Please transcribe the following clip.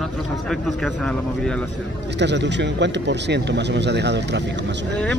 Otros aspectos que hacen a la movilidad de la ciudad. ¿Esta reducción en cuánto por ciento más o menos ha dejado el tráfico? Más o menos.